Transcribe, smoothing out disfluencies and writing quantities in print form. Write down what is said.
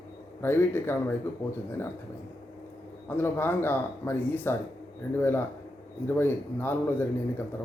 ప్రైవేటీకరణ వైపు పోతుందని అర్థమైంది. అందులో భాగంగా మరి ఈసారి 2024లో జరిగిన ఎన్నికల తర్వాత.